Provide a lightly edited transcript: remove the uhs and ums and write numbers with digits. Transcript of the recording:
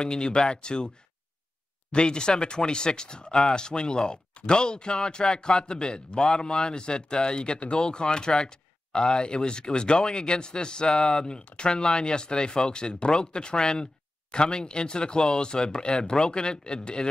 Bringing you back to the December 26th swing low. Gold contract caught the bid. Bottom line is that you get the gold contract. It was going against this trend line yesterday, folks. It broke the trend coming into the close, so it had broken it. It